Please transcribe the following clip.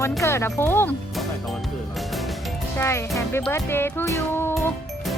วันเกิดอะภูมิ เขาใส่ตอนวันเกิดเหรอ ใช่ Happy birthday to you.